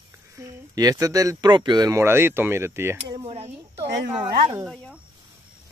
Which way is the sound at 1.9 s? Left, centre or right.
Right.